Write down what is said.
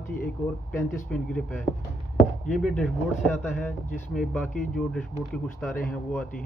ही एक और 35 pin grip है, ये भी डैशबोर्ड से आता है, जिसमें बाकी जो डैशबोर्ड के कुछ तारे हैं वो आती हैं।